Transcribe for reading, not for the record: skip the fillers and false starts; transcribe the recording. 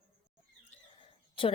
చూడండి.